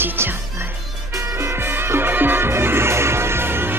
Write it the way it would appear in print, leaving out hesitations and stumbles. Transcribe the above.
जी चाहता है।